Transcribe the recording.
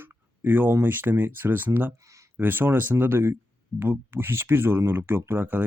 Üye olma işlemi sırasında ve sonrasında da bu hiçbir zorunluluk yoktur arkadaşlar.